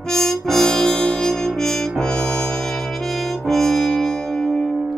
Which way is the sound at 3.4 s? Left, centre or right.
Centre.